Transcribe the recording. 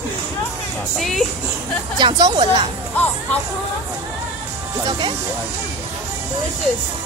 See? 讲中文啦。哦，好喝。 It's okay? Delicious.